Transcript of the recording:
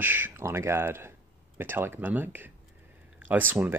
Honor Guard Metallic Mimic, Oathsworn